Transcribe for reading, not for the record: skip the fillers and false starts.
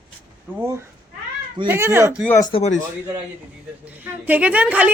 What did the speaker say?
টুবু, তুইও আসতে পারিস। থেকে যান খালি।